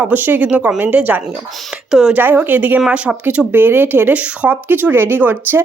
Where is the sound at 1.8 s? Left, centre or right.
Centre.